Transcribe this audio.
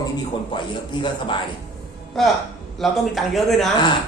นี้มีคนปล่อยเยอะพี่ก็สบายเลย ก็เราต้องมีตังค์เยอะด้วยนะ อ่า